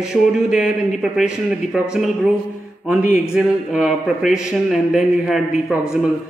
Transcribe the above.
Showed you there in the preparation with the proximal groove on the axial preparation, and then you had the proximal.